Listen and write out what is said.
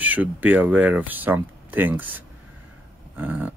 Should be aware of some things.